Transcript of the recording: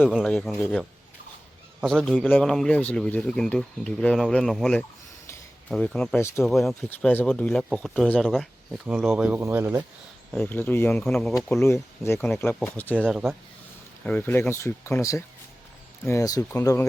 কৰিব নালাগে এইখন গাড়ী। আৰু আচলতে ধুই পেলাই বনাম বুলি ভাবিছিলোঁ ভিডিঅ'টো, কিন্তু ধুই পেলাই বনাবলৈ নহ'লে। আৰু এইখনৰ প্ৰাইচটো হ'ব, এইখন ফিক্স প্ৰাইচ হ'ব 2,75,000 টকা। এইখনো ল'ব পাৰিব কোনোবাই ল'লে। আৰু এইফালেতো ইয়নখন আপোনালোকক ক'লোৱেই যে এইখন 1,65,000 টকা। আৰু এইফালে এখন চুইফ্টখন আছে। চুইফ্টখনটো আপোনালোকে।